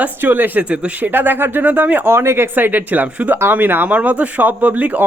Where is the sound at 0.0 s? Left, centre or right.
Right.